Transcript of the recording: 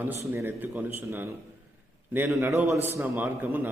మనసు నేను ఎత్తుకొనుచున్నాను. నేను నడవవలసిన మార్గము.